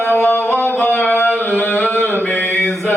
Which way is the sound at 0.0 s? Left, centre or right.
Left.